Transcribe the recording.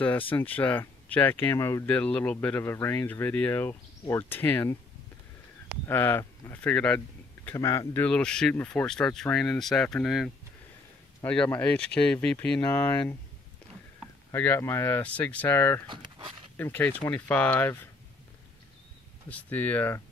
Since Jack Ammo did a little bit of a range video, or 10, I figured I'd come out and do a little shooting before it starts raining this afternoon. I got my HK VP9. I got my Sig Sauer MK25. It's the